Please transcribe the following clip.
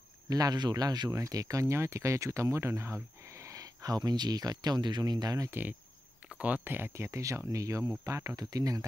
Laj zuj zus laj zuj zus no ces koj nyob ces koj yuav tsum tau muab rau nws haus, haus me ntsis kom cauj ntws zoo li ntawd no ces có thể hais tias tej zaum nws yuav mus pab rau tus tib neeg ntawd.